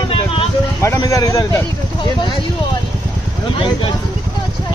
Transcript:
Madam इधर इधर इधर। Very good. How about you all?